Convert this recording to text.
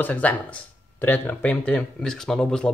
Egzaminas. Turėtume paimti, viskas, manau, bus labai.